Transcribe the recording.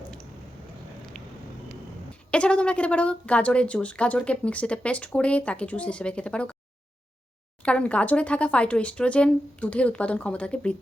এছাড়াও তোমরা খেতে পারো গাজরের জুস। গাজরকে মিক্সিতে পেস্ট করে তাকে জুস হিসেবে খেতে পারো, কারণ গাজরে থাকা ফাইটোইস্ট্রোজেন দুধের উৎপাদন ক্ষমতাকে বৃদ্ধি।